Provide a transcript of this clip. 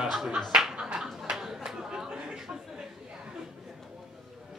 Please.